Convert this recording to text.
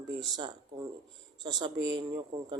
Bisa. Kung sasabihin nyo kung